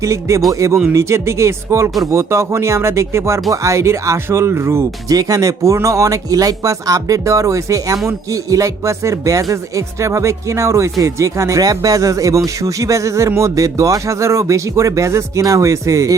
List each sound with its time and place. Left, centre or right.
0.0 s speech: right
5.0 s speech: right